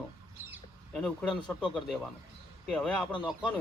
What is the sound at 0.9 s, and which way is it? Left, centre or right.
Speech, centre.